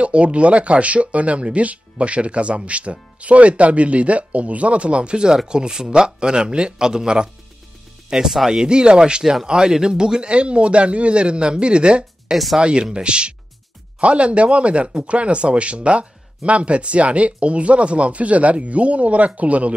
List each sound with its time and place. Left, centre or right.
0.0 s speech: right
8.1 s speech: centre
8.5 s speech: right
10.3 s speech: right
14.0 s speech: right